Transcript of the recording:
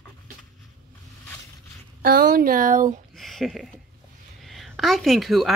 Oh no. I think who